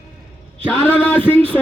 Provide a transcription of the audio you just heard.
Sharada Singh.